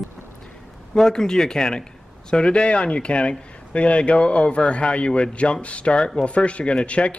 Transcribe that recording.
Welcome to YOUCANIC. So today on YOUCANIC, we're going to go over how you would jump start. Well, first you're going to check